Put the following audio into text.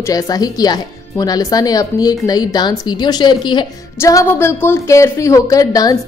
कुछ ऐसा ही किया है। मोनालिसा ने अपनी एक नई dance video share की है, जहां वो बिल्कुल केयरफ्री होकर डांस।